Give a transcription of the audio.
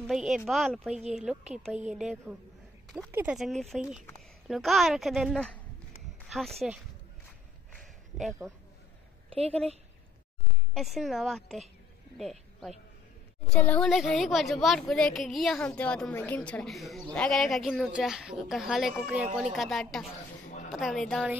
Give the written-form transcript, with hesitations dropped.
بھئی اے بال پئی ہے، لکی پئی ہے، ݙیکھو۔ لکی تاں چنڳی پئی ہے، لکا رکھدے نا۔ ہاسے۔ ݙیکھو۔ ٹھیک نہیں؟ اے سلنا واسطے ݙے بھائی۔ چلو ہݨ ایک بار جو ٻاہر کوں ݙیکھ کے ڳیا ہاں تے بعد میں گھن چھوڑا۔ میں کہا گھنوں چا، حالے ککڑیاں کونی کھادا اٹا۔ پتہ نہیں داݨے۔